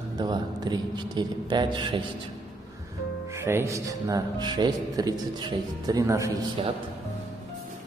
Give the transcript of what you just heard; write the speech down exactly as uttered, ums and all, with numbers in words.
два, три, четыре, пять, шесть. шесть на шесть, тридцать шесть. три на шестьдесят.